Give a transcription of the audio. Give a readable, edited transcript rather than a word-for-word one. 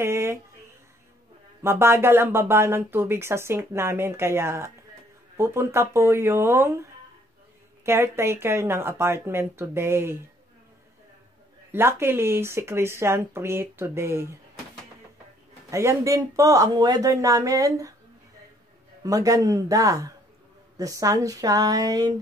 Mabagal ang baba ng tubig sa sink namin kaya pupunta po yung caretaker ng apartment today. Luckily, si Christian free today. Ayan din po ang weather namin. Maganda. The sunshine.